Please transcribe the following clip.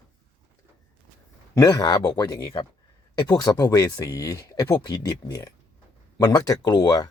เนื้อหาบอกว่าอย่างนี้ครับไอ้พวกสัมภเวสีไอ้พวกผีดิบเนี่ย มันมักจะกลัว